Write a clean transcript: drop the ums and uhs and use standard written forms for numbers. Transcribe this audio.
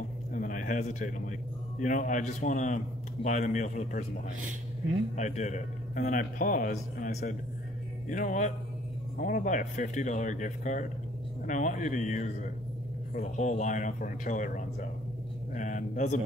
And then I hesitate. I'm like, you know, I just want to buy the meal for the person behind me. I did it. And then I paused and I said, you know what? I want to buy a $50 gift card and I want you to use it for the whole lineup or until it runs out. And that's an